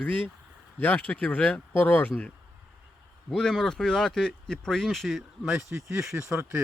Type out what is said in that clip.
Дві ящики вже порожні. Будемо розповідати і про інші найстійкіші сорти.